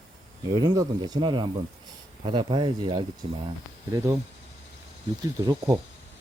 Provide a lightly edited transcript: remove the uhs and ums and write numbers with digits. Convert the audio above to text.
요 정도도 이제 진화를 한번 받아봐야지 알겠지만, 그래도 육질도 좋고.